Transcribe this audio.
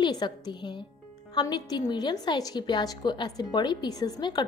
ले सकते हैं। हमने 3 मीडियम साइज के प्याज को ऐसे बड़े पीसेस में कट